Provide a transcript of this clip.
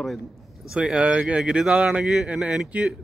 പറയുന്നു. ഗിരിനാഥാണെങ്കിൽ എനിക്ക്.